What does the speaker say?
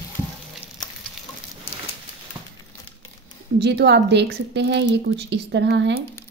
जी तो आप देख सकते हैं ये कुछ इस तरह है।